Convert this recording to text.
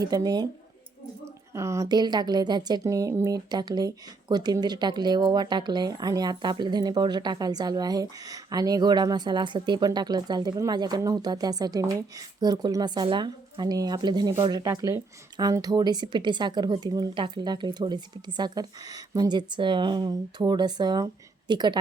इथं मी तेल टाकले, त्यात चटणी, मीठ टाकले, कोथिंबीर टाकले, ओवा टाकले आणि आता आपले धने पावडर टाकायला चालू आहे. आणि गोडा मसाला असला ते पण टाकलं चालते, पण माझ्याकडे नव्हता, त्यासाठी मी घरकुल मसाला आणि आपले धने पावडर टाकले. आणि थोडीशी पिठी साखर होती म्हणून टाकली थोडीशी पिठी साखर, म्हणजेच थोडंसं तिखट.